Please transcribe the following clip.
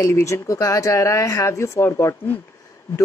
Television को कहा जा रहा है, have you forgotten?